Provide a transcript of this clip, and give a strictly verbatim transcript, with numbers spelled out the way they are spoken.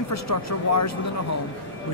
Infrastructure wires within a home.